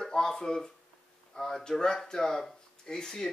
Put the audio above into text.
Off of direct AC.